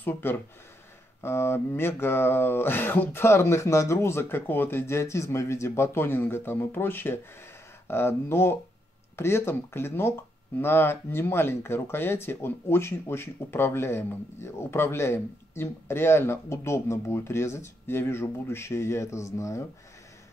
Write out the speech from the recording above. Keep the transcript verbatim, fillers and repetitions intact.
Супер мега ударных нагрузок, какого-то идиотизма в виде батонинга там и прочее. Но при этом клинок на немаленькой рукояти, он очень-очень управляемым, управляем. Им реально удобно будет резать. Я вижу будущее, я это знаю.